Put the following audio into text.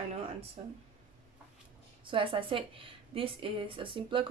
Final answer. So as I said, this is a simpler.